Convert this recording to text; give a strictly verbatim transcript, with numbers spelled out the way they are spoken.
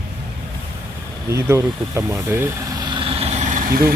இது ஒரு குட்டை மாடு. இதுவும்.